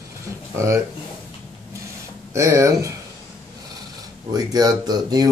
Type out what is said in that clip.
All right, and we got the new